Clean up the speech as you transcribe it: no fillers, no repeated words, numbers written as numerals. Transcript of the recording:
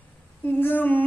गम।